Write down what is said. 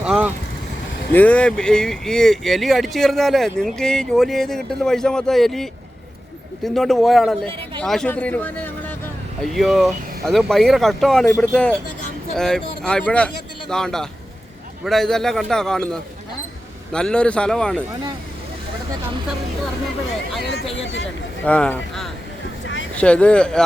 ആ, നിങ്ങൾ ഈ എലി അടിച്ചു തീർന്നാലേ നിങ്ങൾക്ക് ഈ ജോലി ചെയ്ത് കിട്ടുന്ന പൈസ മൊത്തം എലി തിന്നോണ്ട് പോയാണല്ലേ ആശുപത്രിയിൽ. അയ്യോ, അത് ഭയങ്കര കഷ്ടമാണ് ഇവിടുത്തെ. ഇവിടെ ദാണ്ട ഇവിടെ ഇതെല്ലാം കണ്ടാ കാണുന്നത്, നല്ലൊരു സ്ഥലമാണ്. ഇവിടുത്തെ കംസർ പറഞ്ഞപ്പോഴേ അയാൾ ചെയ്യത്തില്ലെന്ന്. ആ, പക്ഷെ ഇത്.